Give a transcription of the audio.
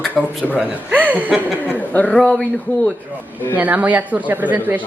Szukał przebrania. Robin Hood. Nie no, a moja córcia prezentuje się.